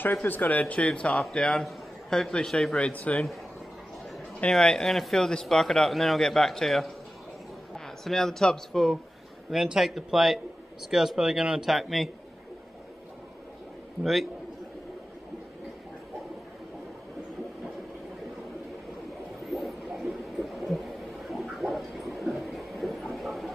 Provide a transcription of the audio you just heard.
Trooper's got her tubes half down. Hopefully she breeds soon. Anyway, I'm going to fill this bucket up and then I'll get back to you. So now the tub's full. I'm going to take the plate. This girl's probably going to attack me. Wait.